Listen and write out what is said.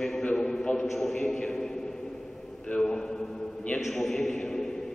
Był podczłowiekiem, był nie człowiekiem.